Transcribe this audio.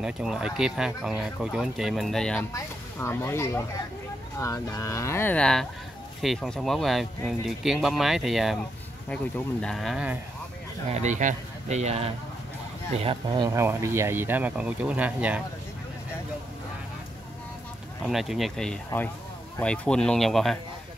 Nói chung là ekip ha. Còn cô chú anh chị mình đây mới vừa đã ra khi 061 dự kiến bấm máy thì mấy cô chú mình đã đi ha, đi hết hơn hay hoặc đi về gì đó mà còn cô chú ha. Dạ. Hôm nay chủ nhật thì thôi quay full luôn nha cô ha.